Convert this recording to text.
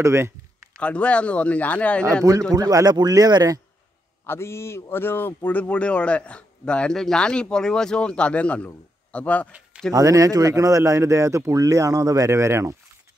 കടുവേ? കടുവയാന്ന് തോന്നുന്നു. ഞാൻ അല്ല, പുള്ളിയെ വരെ അത് ഈ ഒരു പുള്ളി പുള്ളിയോടെ ഇതാ എന്റെ ഞാൻ ഈ പുറകുവശവും തലയും കണ്ടുള്ളൂ. അപ്പോൾ അതിനെ ഞാൻ ചോദിക്കണതല്ല, അതിന്റെ ദേഹത്ത് പുള്ളിയാണോ അതോ വര വരയാണോ?